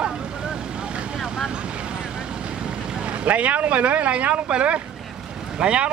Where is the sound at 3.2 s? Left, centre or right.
Right.